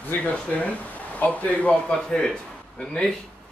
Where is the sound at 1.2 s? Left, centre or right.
Left.